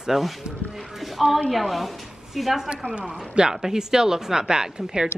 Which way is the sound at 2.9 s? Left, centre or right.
Right.